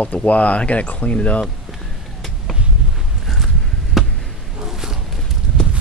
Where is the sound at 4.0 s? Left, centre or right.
Centre.